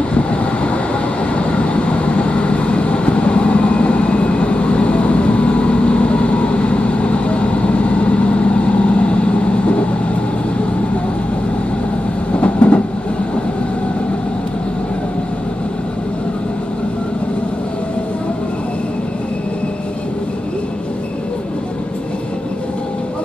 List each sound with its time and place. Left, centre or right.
0.1 s vehicle: left
12.4 s train: left